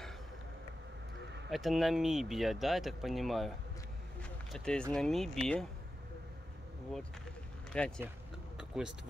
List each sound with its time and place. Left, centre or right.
1.5 s speech: centre
4.2 s a sound: centre
4.9 s speech: centre
7.7 s speech: centre
8.5 s vehicle: centre